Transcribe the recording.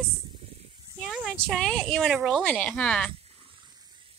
Yeah, I want to try it? You want to roll in it, huh?